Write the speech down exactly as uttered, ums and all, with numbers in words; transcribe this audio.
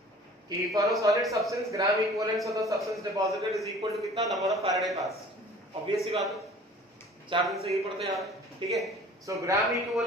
कि for a solid substance gram equivalents of the substance deposited is equal to कितना? Number of Faraday passed. Obvious सी बात है, चार दिन से यही पढ़ते आ रहे हैं, ठीक है। सो ग्राम इक्विवेलेंट।